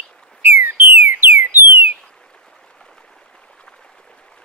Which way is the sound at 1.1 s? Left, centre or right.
Right.